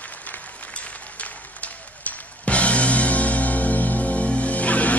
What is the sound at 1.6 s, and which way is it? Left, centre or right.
Music, left.